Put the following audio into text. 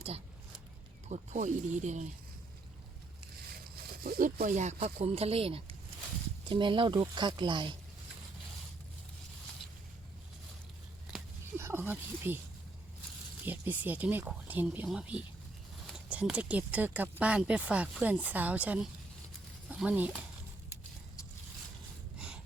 จ้ะ โพดโพอีดีเดียวนี่ บ่อึดบ่อยากผักขมทะเลน่ะ จะแม่นเล่าดกคักหลาย เอามาพี่พี่ เบียดไปเสียอยู่ในโขดหินพี่ ออกมาพี่ ฉันจะเก็บเธอกลับบ้านไปฝากเพื่อนสาวฉัน ออกมานี่